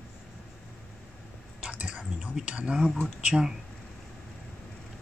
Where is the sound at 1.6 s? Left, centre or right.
Right.